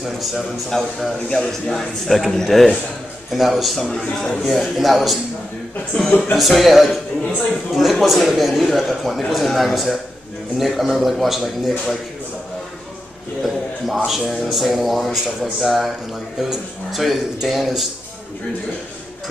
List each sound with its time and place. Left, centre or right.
0.0 s speech: centre
0.7 s a man's voice: centre
6.0 s speech: left
6.3 s speech: centre
13.4 s speech: centre